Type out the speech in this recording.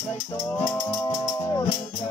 Traidores.